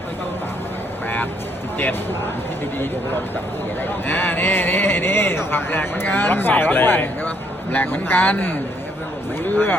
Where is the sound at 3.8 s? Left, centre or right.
Left.